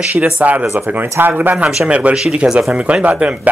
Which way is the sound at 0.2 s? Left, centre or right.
Right.